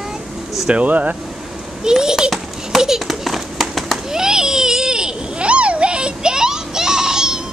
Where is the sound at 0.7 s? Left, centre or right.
Right.